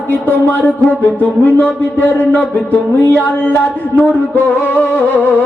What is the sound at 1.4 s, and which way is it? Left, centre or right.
Mantra, left.